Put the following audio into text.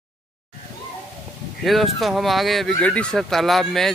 ये दोस्तों हम आ गए अभी गडीसर तालाब में।